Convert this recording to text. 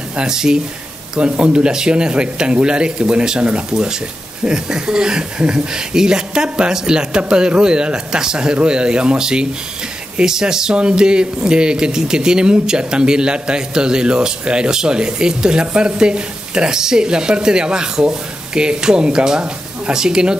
Así, con ondulaciones rectangulares, que bueno, eso no las pudo hacer. Y las tapas de rueda, las tazas de rueda, digamos así, esas son que tiene mucha también lata esto de los aerosoles. Esto es la parte de abajo, que es cóncava, así que no.